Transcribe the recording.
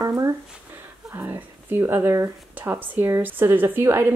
Armour. A few other tops here. So there's a few items.